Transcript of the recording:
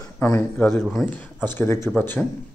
আমি রাজেশ ভৌমিক। আজকে দেখতে পাচ্ছেন।